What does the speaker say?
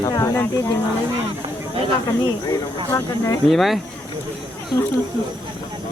เอานั่นที่ดึงอะไรเนี่ยไม่มากันนี่มากันไหน มีไหม?